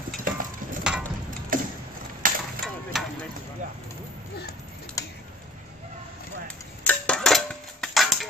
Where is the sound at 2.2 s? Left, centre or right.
Right.